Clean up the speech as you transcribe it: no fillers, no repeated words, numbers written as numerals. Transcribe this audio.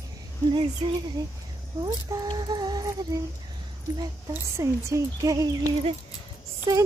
नजर उतार, मैं तो सज गई रे।